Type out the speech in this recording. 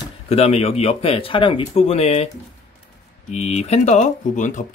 그 다음에 여기 옆에 차량 윗부분에 이 휀더 부분.